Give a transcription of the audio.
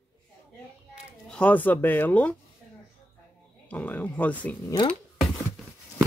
Rosa Belo. Olha lá, é um rosinha.